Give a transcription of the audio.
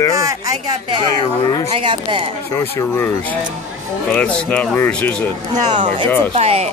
I got bit. Is that your rouge? I got bit. Show us your rouge. Well, that's not rouge, is it? No, oh my gosh. It's a bite.